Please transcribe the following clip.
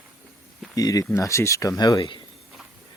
એ રીતના સિસ્ટમ હે ભાઈ.